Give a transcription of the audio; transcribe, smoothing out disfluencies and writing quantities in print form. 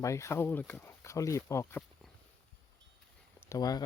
ใบเข้าแล้วก็เข้ารีบออกครับ แต่ว่า